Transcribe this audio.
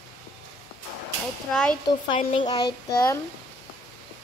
I try to finding item.